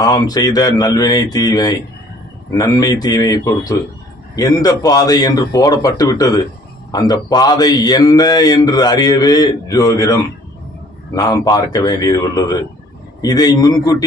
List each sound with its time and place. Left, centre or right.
0.0 s speech: centre